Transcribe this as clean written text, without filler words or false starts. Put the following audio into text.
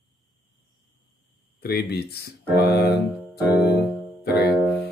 3 beats. 1, 2, 3.